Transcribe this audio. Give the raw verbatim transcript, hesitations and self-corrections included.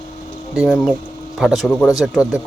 ডিমের মুখ ফাটা শুরু করেছে একটু অর্ধেক।